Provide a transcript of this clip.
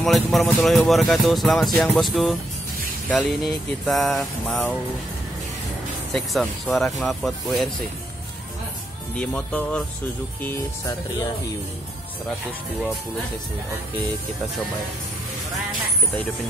Assalamualaikum warahmatullahi wabarakatuh. Selamat siang bosku. Kali ini kita mau cek sound suara knalpot WRC di motor Suzuki Satria Hiu 120 cc. Oke, kita coba ya. Kita hidupin.